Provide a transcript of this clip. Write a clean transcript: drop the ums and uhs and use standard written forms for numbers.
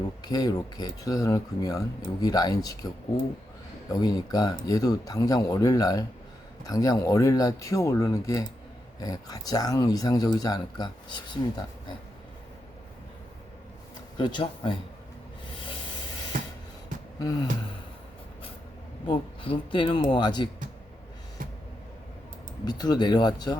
이렇게 추세선을 그으면 여기 라인 지켰고 여기니까 얘도 당장 월요일날 튀어 오르는 게 가장 이상적이지 않을까 싶습니다. 예. 그렇죠? 예. 뭐 구름대는 뭐 아직 밑으로 내려왔죠.